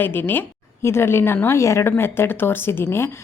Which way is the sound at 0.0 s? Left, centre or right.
Left.